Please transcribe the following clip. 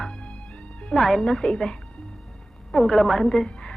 நான் என்ன செய்வேன்? உங்களை மறந்து.